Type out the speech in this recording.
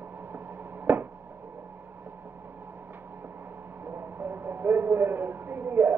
This is CBS.